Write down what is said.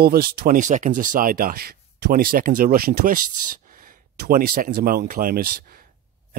Overs, 20 seconds of side dash, 20 seconds of Russian twists, 20 seconds of mountain climbers.